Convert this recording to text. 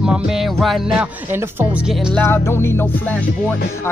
My man right now, and the phone's getting loud. Don't need no flash, boy. I